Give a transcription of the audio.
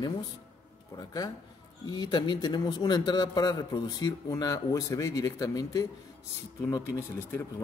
Tenemos por acá. Y también tenemos una entrada para reproducir una USB directamente. Si tú no tienes el estéreo, pues.